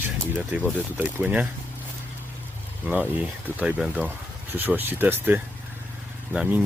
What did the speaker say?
Ile tej wody tutaj płynie. No i tutaj będą w przyszłości testy na mini.